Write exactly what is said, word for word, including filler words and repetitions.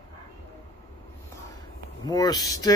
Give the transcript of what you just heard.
More sticks.